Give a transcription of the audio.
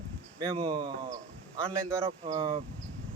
మేము ఆన్లైన్ ద్వారా.